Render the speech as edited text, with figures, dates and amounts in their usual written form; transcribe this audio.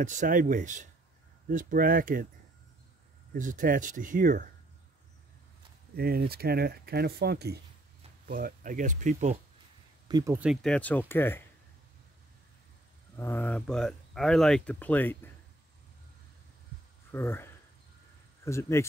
It's sideways. This bracket is attached to here, and it's kind of funky, but I guess people think that's okay. But I like the plate because it makes